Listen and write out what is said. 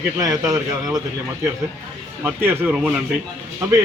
டிக்கெட்லாம் ஏற்றாத இருக்காங்களோ தெரியல. மத்திய அரசுக்கு ரொம்ப நன்றி தம்பி.